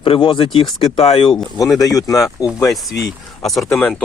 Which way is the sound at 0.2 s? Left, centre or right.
Left.